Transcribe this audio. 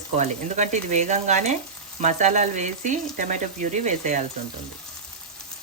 ఎందుకంటే ఇది వేగంగానే మసాలాలు వేసి టమాటో ప్యూరీ వేసేయాల్సి ఉంటుంది.